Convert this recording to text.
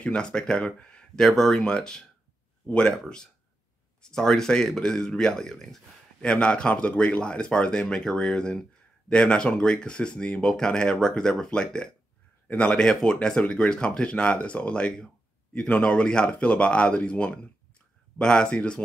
Not spectacular. They're very much whatevers. Sorry to say it, but it is the reality of things. They have not accomplished a great lot as far as their MMA careers, and they have not shown great consistency, and both kind of have records that reflect that. It's not like they have fought necessarily the greatest competition either. So, like, you can know really how to feel about either of these women. But I see this one.